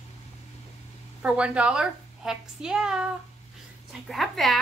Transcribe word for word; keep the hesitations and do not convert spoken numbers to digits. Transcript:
For one dollar? Heck yeah. So I grabbed that.